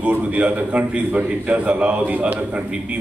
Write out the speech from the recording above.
Go to the other countries, but it does allow the other country people.